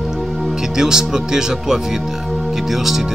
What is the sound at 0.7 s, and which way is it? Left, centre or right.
Speech, centre.